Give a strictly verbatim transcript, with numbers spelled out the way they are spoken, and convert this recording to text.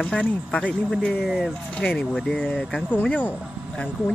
Apa ni? Parit ni pun dia, sungai ni pun dia kangkung banyak. Kangkung.